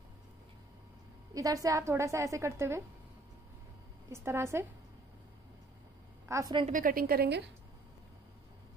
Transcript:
इधर से आप थोड़ा सा ऐसे करते हुए इस तरह से आप फ्रंट में कटिंग करेंगे।